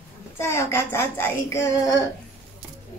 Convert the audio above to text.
真係有曱甴仔㗎。